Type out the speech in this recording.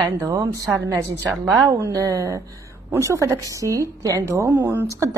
عندهم الشهر الماجي ان شاء الله، ونشوف هذاك الشيء اللي عندهم ونتقدى.